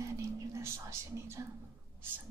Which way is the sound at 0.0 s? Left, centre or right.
Centre.